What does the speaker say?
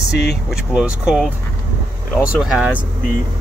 AC, which blows cold. It also has the